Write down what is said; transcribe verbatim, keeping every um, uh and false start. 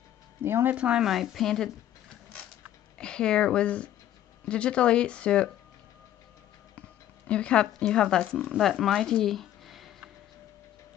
The only time I painted hair was digitally, so you have you have that that mighty.